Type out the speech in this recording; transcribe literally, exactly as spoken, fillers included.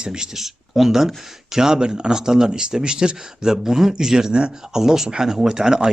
İstemiştir. Ondan Kabe'nin anahtarlarını istemiştir ve bunun üzerine Allah Subhanahu ve Teala.